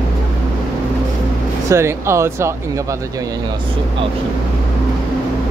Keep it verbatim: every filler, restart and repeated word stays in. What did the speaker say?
四零二号应该把这就沿线的苏澳坪。